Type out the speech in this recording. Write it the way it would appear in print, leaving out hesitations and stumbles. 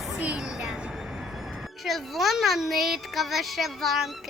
Весілля. Червона нитка вишиванки.